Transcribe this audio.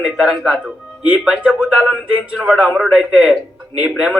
నీ తరం కాదు. ఈ పంచభూతాలను జయించిన వాడు అమరుడైతే నీ ప్రేమ.